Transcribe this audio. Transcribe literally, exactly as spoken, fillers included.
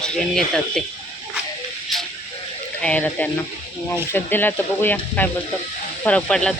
घेतात ते खायला त्यांना. मग औषध दिला तर बघूया काय बोलतो, फरक पडला.